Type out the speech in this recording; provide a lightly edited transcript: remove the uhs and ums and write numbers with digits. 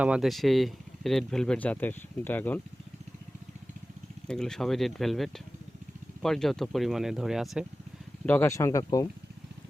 আমাদের সেই red velvet জাতের ড্রাগন, এগুলো সবই রেড ভেলভেট, পর্যাপ্ত পরিমাণে ধরে আছে। ডগার সংখ্যা কম।